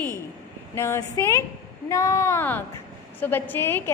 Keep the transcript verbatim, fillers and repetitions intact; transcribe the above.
न से नाक। सो बच्चे।